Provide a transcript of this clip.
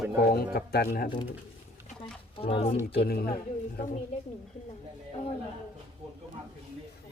ของกัปตันนะฮะต้อง รอลุ้นอีกตัวหนึ่งนะ อยู่ก็มีเลขหนึ่งขึ้นมา